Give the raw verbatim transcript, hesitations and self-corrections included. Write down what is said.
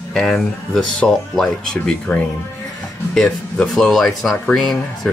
And the salt light should be green. If the flow light's not green, there's